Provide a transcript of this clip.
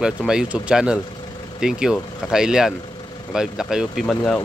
To my YouTube channel. Thank you, kakailian. Dakayo piman nga.